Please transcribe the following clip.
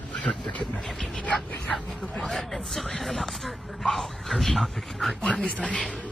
They're getting it. Yeah. Okay. It's so heavy. Oh, there's nothing. Right.